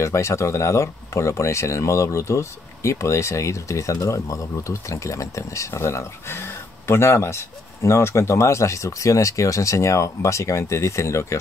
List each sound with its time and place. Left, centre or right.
0.0 s speech: left